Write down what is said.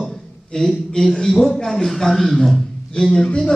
Equivocan el camino. Y en el tema